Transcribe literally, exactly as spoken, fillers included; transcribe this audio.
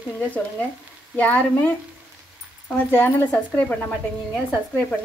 சொல்லுங்கள். யாருமே நம்ம சேனலை சப்ஸ்கிரைப் பண்ண மாட்டேங்கிங்க. சப்ஸ்கிரைப் பண்ண.